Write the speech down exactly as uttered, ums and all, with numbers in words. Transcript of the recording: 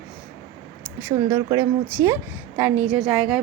সুন্দর করে মুছিয়ে তার নিজ জায়গায়।